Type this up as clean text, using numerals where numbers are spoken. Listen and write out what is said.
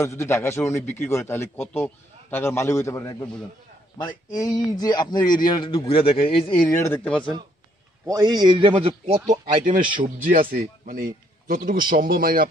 যদি ঢাকা শহরে উনি বিক্রি করে তাহলে কত টাকার মালিক হইতে পারেন একবার বোঝান। মানে এই যে আপনার এরিয়াটা একটু ঘুরে দেখায়, এই যে এরিয়াটা দেখতে পাচ্ছেন, এই এরিয়ার মধ্যে কত আইটেমের সবজি আছে, মানে যতটুকু সম্ভব আমি।